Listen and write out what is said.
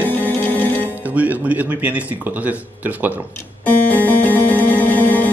Es muy pianístico, entonces 3, 4.